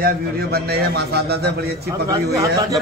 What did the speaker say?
Video बन रही है माशाअल्लाह से, बड़ी अच्छी पकड़ी हुई है।